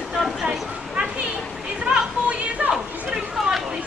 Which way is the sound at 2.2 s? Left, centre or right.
Right.